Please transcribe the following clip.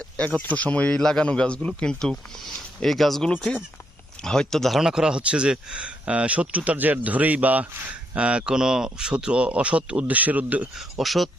একত্র সময়ে এই লাগানো গাছগুলো, কিন্তু এই গাছগুলোকে হয়তো ধারণা করা হচ্ছে যে শত্রুতার জের ধরেই বা কোনো শত্রু অসৎ উদ্দেশ্যের অসৎ।